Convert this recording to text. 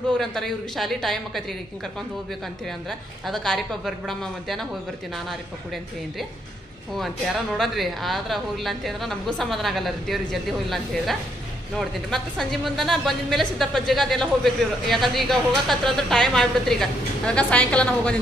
ಹೋಗ್ರಿ ಅಂತಾರೆ. ಇವ್ರಿಗೆ ಶಾಲೆ ಟೈಮ್ ಆಕೈತ್ರಿ, ಈಗ ಹಿಂಗೆ ಕರ್ಕೊಂಡು ಹೋಗ್ಬೇಕಂತೇಳಿ ಅಂದ್ರೆ ಅದಕ್ಕೆ ಆರಿಪ ಬರ್ಬಿಡಮ್ಮ, ಮಧ್ಯಾಹ್ನ ಹೋಗಿ ಬರ್ತೀವಿ ನಾನು ಆರಿಪ ಕೂಡಿ ಅಂತ ಹೇಳೀನಿ. ಹ್ಞೂ ಅಂತ ಯಾರ ನೋಡೋಣ್ರಿ. ಆದ್ರೆ ಹೋಗಿಲ್ಲ ಅಂತ ಹೇಳಿದ್ರೆ ನಮಗೂ ಸಮಾಧಾನ ಆಗಲ್ಲ ರೀ, ದೇವ್ರಿಗೆ ಜಲ್ದಿ ಹೋಗಿಲ್ಲ ಅಂತ ಹೇಳಿದ್ರೆ ನೋಡ್ತೀನಿ ರೀ. ಮತ್ತು ಸಂಜೆ ಮುಂದನ ಬಂದಿದ ಮೇಲೆ ಸಿದ್ದಪ್ಪಜ್ಜಗೆ ಅದೆಲ್ಲ ಹೋಗ್ಬೇಕು ರೀ ಇವ್ರು. ಯಾಕಂದ್ರೆ ಈಗ ಹೋಗಕತ್ರ ಅಂದ್ರೆ ಟೈಮ್ ಆಗ್ಬಿಡುತ್ತೆ ಈಗ. ಅದಕ್ಕೆ ಸಾಯಂಕಾಲನ ಹೋಗೋದು.